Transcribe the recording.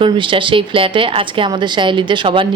শর্মিষ্ঠার সেই ফ্ল্যাটে আজকে আমাদের সাহেলিদের সবার।